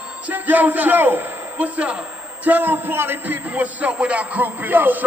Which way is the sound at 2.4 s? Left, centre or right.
Right.